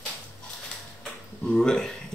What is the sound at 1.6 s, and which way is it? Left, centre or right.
Speech, centre.